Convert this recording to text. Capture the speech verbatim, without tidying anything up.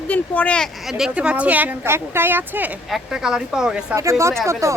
দিন পরে দেখতে পাচ্ছি এক- একটাই আছে। একটা কালারই পাওয়া গেছে। এটা গজ কত?